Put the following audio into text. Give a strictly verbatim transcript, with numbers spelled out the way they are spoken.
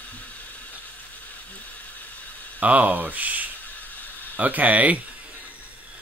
Oh, sh- okay.